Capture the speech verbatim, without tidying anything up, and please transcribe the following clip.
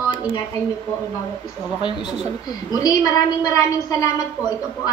Ingatan niyo po ang bawat isa sa Hawakan yung isa sa likod. Muli, maraming maraming salamat po. Ito po.